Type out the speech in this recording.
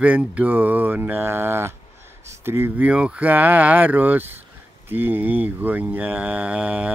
Βεντόνα, στρίβει ο χάρος τη γωνιά.